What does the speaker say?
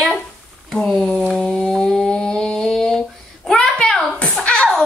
And boom. Ground pound.